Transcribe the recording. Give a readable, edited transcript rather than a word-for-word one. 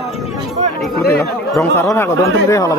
Rong sar hak lo don atum de hala.